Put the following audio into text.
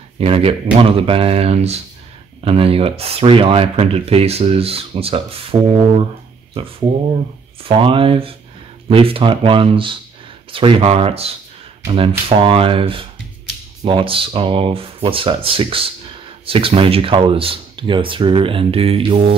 You're going to get one of the bands, and then you got 3 eye printed pieces. What's that, 4? Is that 4? 5 leaf type ones, 3 hearts, and then 5 lots of, what's that, six major colors to go through and do your